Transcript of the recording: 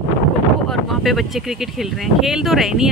खो खो, और वहाँ पे बच्चे क्रिकेट खेल रहे हैं। खेल तो रहे नहीं।